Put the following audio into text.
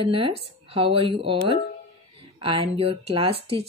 Learners, how are you all? I am your class teacher.